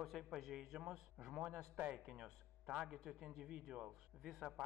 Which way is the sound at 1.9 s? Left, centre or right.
Centre.